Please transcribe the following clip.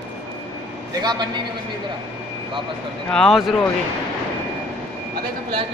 देखा बननी नहीं बननी, जरा वापस कर दो। हाँ शुरू हो गई। अबे तो फ्लैश।